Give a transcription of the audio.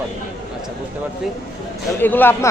আচ্ছা, বুঝতে পারছি। এগুলো আপনার?